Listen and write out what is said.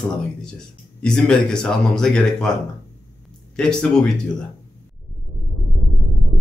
Sınava gideceğiz? İzin belgesi almamıza gerek var mı? Hepsi bu videoda.